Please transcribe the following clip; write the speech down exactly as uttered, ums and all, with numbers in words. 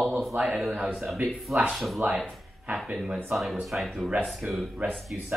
Of light, I don't know how you say, a big flash of light happened when Sonic was trying to rescue rescue.